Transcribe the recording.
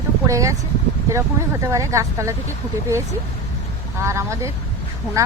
তো পড়ে গেছে, এরকমই হতে পারে, গাছতলা থেকে খুঁটে পেয়েছি। আর আমাদের সোনা।